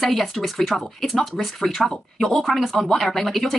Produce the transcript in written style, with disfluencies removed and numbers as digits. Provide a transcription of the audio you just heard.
Say yes to risk-free travel. It's not risk-free travel. You're all cramming us on one airplane. Like if you're taking